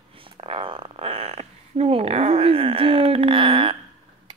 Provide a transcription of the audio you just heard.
No, you miss Daddy.